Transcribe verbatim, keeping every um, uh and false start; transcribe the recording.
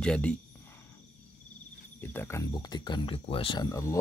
Jadi kita akan buktikan kekuasaan Allah.